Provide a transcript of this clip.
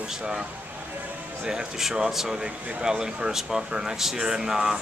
They have to show up, so they're battling for a spot for next year, and.